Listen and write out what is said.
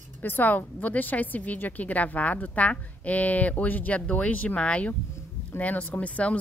Pessoal, vou deixar esse vídeo aqui gravado, tá? Hoje, dia 2 de maio, né? Nós começamos.